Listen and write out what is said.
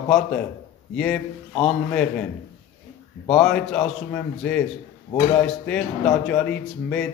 Շաբաթը եւ անմեղ են։ Բայց ասում եմ ձեզ, որ այստեղ տաճարից մեծ։